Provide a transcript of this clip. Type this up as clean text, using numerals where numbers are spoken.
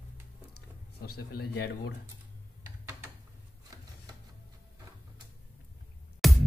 सबसे पहले Z board.